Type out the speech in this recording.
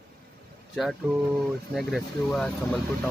चार ठो snake rescue हुआ है संबलपुर टाउन।